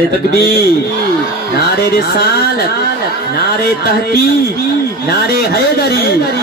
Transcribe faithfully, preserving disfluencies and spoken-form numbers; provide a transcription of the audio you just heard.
तकबीर, नारे रिसालत, नारे तहकीक, नारे हैदरी।